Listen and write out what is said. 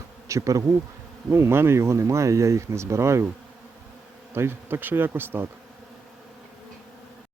чи пергу. Ну, у мене його немає, я їх не збираю. Так що якось так.